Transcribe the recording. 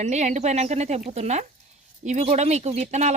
అండి, ఎండిపోయినాకనే తెంపుతున్నా. ఇవి కూడా మీకు విత్తనాలు.